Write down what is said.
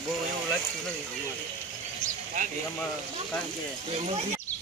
બહુ એવું લાગતું નથી. એમાં કારણ કે.